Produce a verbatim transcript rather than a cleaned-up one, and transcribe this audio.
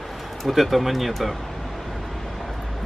Вот эта монета.